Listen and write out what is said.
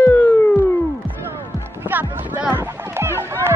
We got this stuff.